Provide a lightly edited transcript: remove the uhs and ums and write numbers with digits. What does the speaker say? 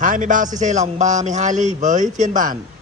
23cc lòng 32 ly với phiên bản.